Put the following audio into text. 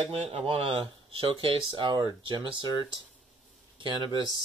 Segment, I want to showcase our GemmaCert cannabis